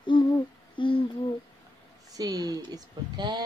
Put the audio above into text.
C is for cat.